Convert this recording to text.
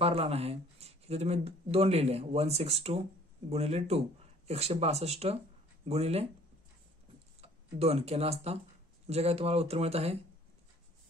फार लहान आहे. इथे तुम्ही 2 लिहिले, 162 गुणिले 2, 162 गुणिले 2 केला असता जे काय तुम्हाला उत्तर मिळत आहे.